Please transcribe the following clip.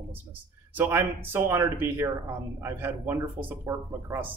Homelessness. So I'm so honored to be here. I've had wonderful support from across